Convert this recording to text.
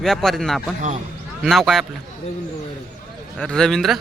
व्यापारी ना आपण? नाव काय आपलं? रवींद्र. रवींद्र.